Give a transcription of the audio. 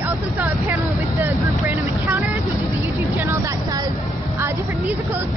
I also saw a panel with the group Random Encounters, which is a YouTube channel that does different musicals.